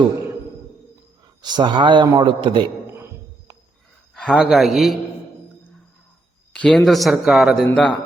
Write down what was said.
ಸಹಾಯ ಮಾಡುತ್ತದೆ. ಹಾಗಾಗಿ ಕೇಂದ್ರ ಸರ್ಕಾರದಿಂದ.